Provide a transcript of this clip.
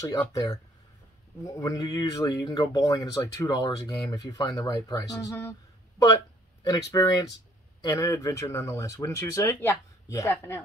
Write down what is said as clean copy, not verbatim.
Up there. When you usually, you can go bowling and it's like $2 a game if you find the right prices. But an experience and an adventure nonetheless, wouldn't you say? Yeah, definitely.